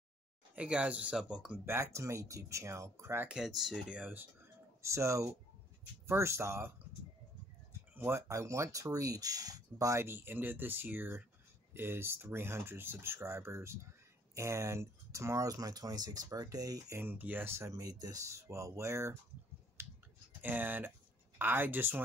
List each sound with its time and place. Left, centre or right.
0.6 s speech: centre
1.7 s speech: right
3.3 s speech: centre
3.9 s speech: right
4.8 s speech: right
7.9 s a sound: right
8.2 s speech: right
10.0 s speech: right
17.0 s speech: right
19.8 s typing: right
20.4 s speech: right